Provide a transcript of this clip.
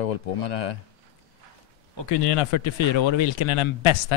Jag håller på med det här. Och under dina 44 år, vilken är den bästa